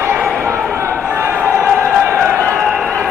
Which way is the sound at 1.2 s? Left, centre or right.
Right.